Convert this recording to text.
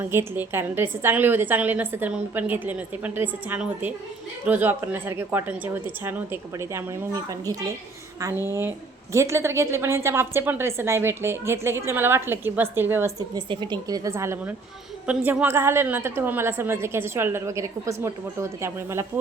घेतले, कारण ड्रेस चांगले होते. चांगले नसते तर मग मी पण घेतले नसते, पण ड्रेस छान होते, रोज वापरण्यासारखे कॉटनचे होते, छान होते कपडे, त्यामुळे मग मी पण घेतले. आणि घेतले तर घेतले, पण ह्यांच्या मापचे पण ड्रेस नाही भेटले. घेतले घेतले, मला वाटलं की बसतील व्यवस्थित, नसते फिटिंग केली तर झालं म्हणून, पण जेव्हा घालेल ना तर तेव्हा मला समजलं की ह्याचे शोल्डर वगैरे खूपच मोठं मोठं होतं, त्यामुळे मला.